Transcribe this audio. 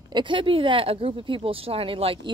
It could be that a group of people is trying to like